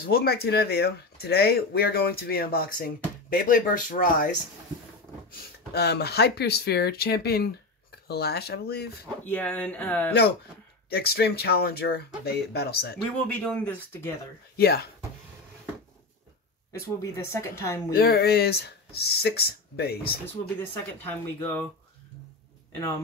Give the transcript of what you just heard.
Welcome back to another video. Today we are going to be unboxing Beyblade Burst Rise, Hypersphere Champion Clash, I believe. Yeah, and no, Extreme Challenger Battle Set. We will be doing this together. Yeah. This will be the second time we... There is 6 bays. This will be the second time we go and